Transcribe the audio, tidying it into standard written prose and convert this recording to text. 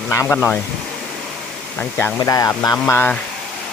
น้ำกันหน่อย หลังจากไม่ได้อาบน้ำมา